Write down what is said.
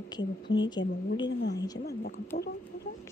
이렇게 뭐 분위기에 뭐 어울리는 건 아니지만 약간 뽀송뽀송.